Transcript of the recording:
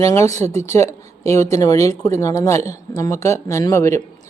ജനങ്ങൾ ശ്രദ്ധിച്ച് ദൈവത്തിന്റെ വഴിയിൽ കൂടി നടന്നാൽ നമുക്ക് നന്മ വരും.